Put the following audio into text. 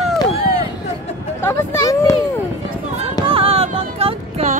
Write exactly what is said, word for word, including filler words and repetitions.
Tapos na hindi. Oo, mag-count ka.